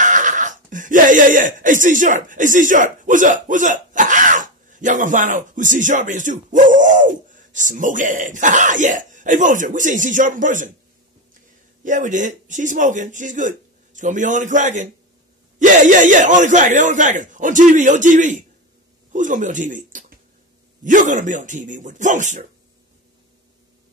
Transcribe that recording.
Yeah. Hey, C Sharp. Hey, C Sharp. What's up? What's up? Y'all gonna find out who C Sharp is, too. Woo! Smoking. Yeah. Hey, Funkster, we seen C Sharp in person. Yeah, we did. She's smoking. She's good. It's gonna be on and cracking. Yeah. On and cracking. On and cracking. On TV. On TV. Who's gonna be on TV? You're gonna be on TV with Funkster.